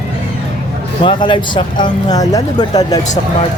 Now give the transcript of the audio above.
Mga ka-livestock, ang La Libertad Livestock Market.